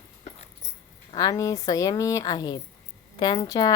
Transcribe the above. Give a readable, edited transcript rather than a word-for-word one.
आणि संयमी आहेत. त्यांच्या.